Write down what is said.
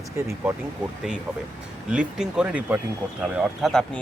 Reporting করতেই হবে, lifting করে রিপোর্টিং করতে হবে। অর্থাৎ আপনি